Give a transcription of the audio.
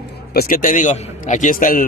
Pues, ¿qué te digo? Aquí está el